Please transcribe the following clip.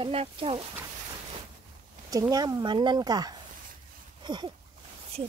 นักเจ้า จะย่ำมันนั่นก่ะ เสีย